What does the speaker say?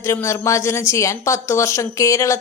നിർമ്മാർജ്ജനം ചെയ്യാൻ 10 വർഷം കേരള.